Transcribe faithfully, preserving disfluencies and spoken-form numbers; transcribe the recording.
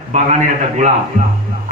বাগানে একটা গোলাম।